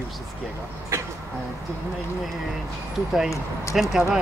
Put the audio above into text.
Wszystkiego. Tutaj ten kawałek.